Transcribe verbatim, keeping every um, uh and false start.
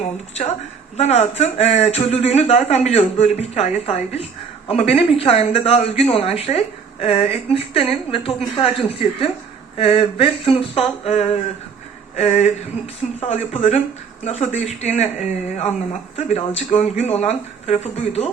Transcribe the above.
Oldukça zanaatın e, çözüldüğünü zaten biliyoruz. Böyle bir hikaye sahibiz. Ama benim hikayemde daha özgün olan şey e, etnisitenin ve toplumsal cinsiyetin e, ve sınıfsal e, e, sınıfsal yapıların nasıl değiştiğini e, anlamaktı. Birazcık özgün olan tarafı buydu.